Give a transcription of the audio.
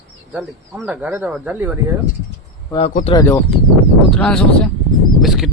જલ્દી અમને ઘરે જવા જલ્દી વળી આવ્યો. હવે આ કૂતરા જવો, કૂતરાને શું છે? બિસ્કિટ.